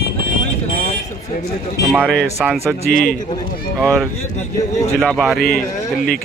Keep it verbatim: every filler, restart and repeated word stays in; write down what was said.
हमारे सांसद जी और जिला बाहरी दिल्ली।